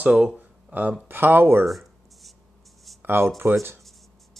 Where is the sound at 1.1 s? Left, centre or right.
Right.